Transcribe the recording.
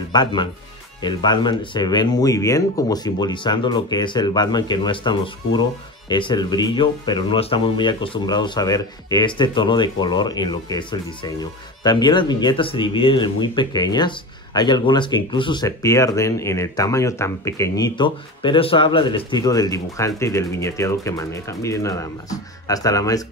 Batman. El Batman se ven muy bien, como simbolizando lo que es el Batman, que no es tan oscuro, es el brillo, pero no estamos muy acostumbrados a ver este tono de color en lo que es el diseño. También las viñetas se dividen en muy pequeñas. Hay algunas que incluso se pierden en el tamaño tan pequeñito, pero eso habla del estilo del dibujante y del viñeteado que maneja. Miren nada más. Hasta la